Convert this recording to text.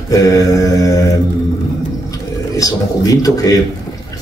E sono convinto che